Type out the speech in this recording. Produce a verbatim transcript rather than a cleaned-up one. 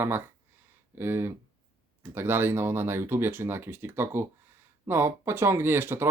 Yy, i tak dalej, no na, na YouTubie czy na jakimś TikToku. No, pociągnie jeszcze trochę.